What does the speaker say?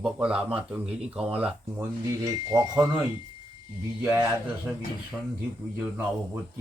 বকলা মাতঙ্গিনী কমলা মন্দিরে কখনোই বিজয়া দশমী, সন্ধি পুজো, নবপত্রী।